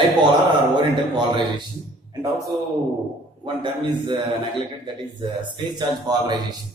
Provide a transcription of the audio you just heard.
Bipolar or oriental polarization, and also one term is neglected, that is space charge polarization.